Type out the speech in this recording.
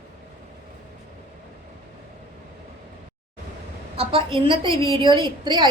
അപ്പം ഇന്നത്തെ ഈ വീഡിയോയിൽ ഇത്രയും.